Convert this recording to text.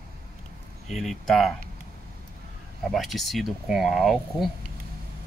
Ele tá abastecido com álcool.